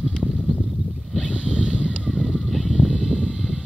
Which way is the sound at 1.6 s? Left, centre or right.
Right.